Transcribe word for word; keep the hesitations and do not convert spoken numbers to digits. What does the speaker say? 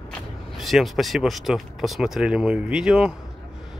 Всем спасибо, что посмотрели мое видео.